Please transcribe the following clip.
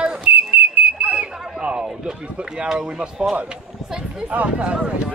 Oh, look, he's put the arrow we must follow. Oh, perfect.